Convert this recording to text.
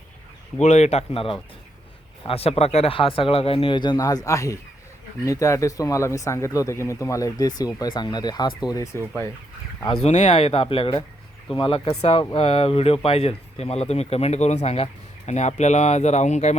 गुळही टाकणार आहोत. अशा प्रकारे हा सगळा काही नियोजन आज आहे. मी त्यासाठीच तुम्हाला मी सांगितलं होतं की मी तुम्हाला एक देसी उपाय सांगणार आहे. हाच तो देसी उपाय आहे. अजूनही आहेत आपल्याकडं. तुम्हाला कसा व्हिडिओ पाहिजे ते मला तुम्ही कमेंट करून सांगा. आणि आपल्याला जर अजून काही.